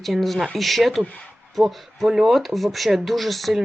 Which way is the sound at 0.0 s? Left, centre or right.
Centre.